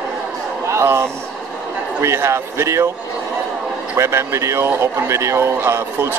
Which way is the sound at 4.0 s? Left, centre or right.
Right.